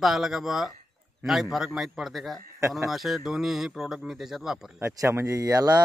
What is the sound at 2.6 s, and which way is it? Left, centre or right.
Speech, right.